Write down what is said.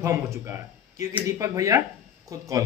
हो चुका है, क्योंकि दीपक भैया खुद कॉल।